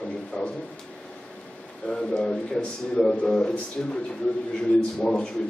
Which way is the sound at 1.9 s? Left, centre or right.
Centre.